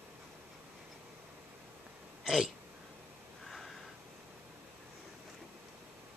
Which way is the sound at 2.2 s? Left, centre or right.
Centre.